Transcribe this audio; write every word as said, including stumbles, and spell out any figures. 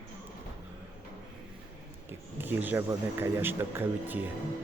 Які же вони, звісно, круті.